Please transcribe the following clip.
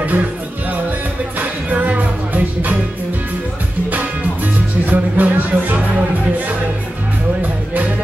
She's gonna go show you how to get.